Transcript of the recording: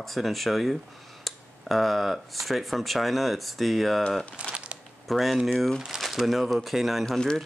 It and show you. Straight from China, it's the brand new Lenovo K900.